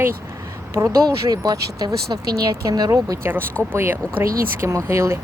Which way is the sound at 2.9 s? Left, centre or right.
Right.